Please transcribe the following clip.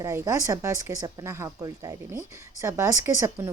ಈಗ ಸಬ್ಬಸಿಗೆ ಸೊಪ್ಪನ್ನು ಹಾಕ್ಕೊಳ್ತಾ ಇದ್ದೀನಿ. ಸಬ್ಬಸಿಗೆ ಸೊಪ್ಪನ್ನು.